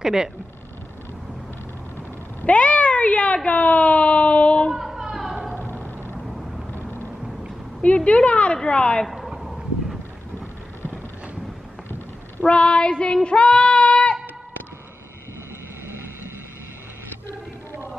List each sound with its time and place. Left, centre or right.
0.0 s speech: centre
2.4 s speech: left
4.6 s a sound: centre
6.1 s vehicle: centre
6.7 s vehicle: left
7.8 s speech: left
9.0 s a sound: centre
12.4 s child singing: centre